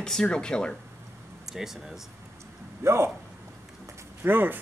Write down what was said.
Serial killer. Jason is. Yo. Yo.